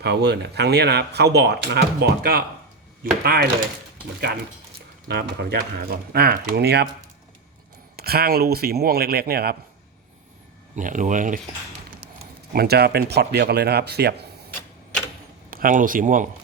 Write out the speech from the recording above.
Power เนี่ยทางนี้นะครับเข้าบอร์ดนะครับ บอร์ดก็อยู่ใต้เลยเหมือนกัน นะครับเดี๋ยวขออนุญาตหาก่อนอยู่ตรงนี้ครับ ข้างรูสีม่วงเล็ก ๆ เนี่ยครับ เนี่ยรูเล็กๆมันจะเป็นพอร์ตเดียวกันเลยนะครับ เสียบ ข้างรูสีม่วง